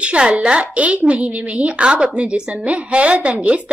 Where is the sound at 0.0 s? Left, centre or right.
Right.